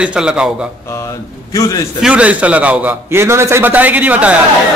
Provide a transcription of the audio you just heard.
Register लगा होगा? Fuse register. Fuse register लगा होगा। ये इन्होंने सही बताया कि नहीं बताया?